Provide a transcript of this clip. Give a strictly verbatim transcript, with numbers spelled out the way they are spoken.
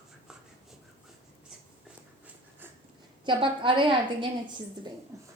Ya bak ara yerde gene çizdi beni.